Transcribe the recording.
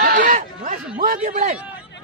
मां के पड़े।